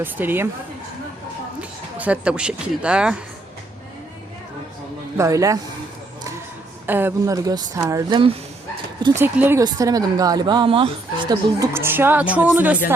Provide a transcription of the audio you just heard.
Göstereyim. Bu set de bu şekilde. Böyle. Bunları gösterdim. Bütün teklileri gösteremedim galiba ama işte buldukça çoğunu gösterdim.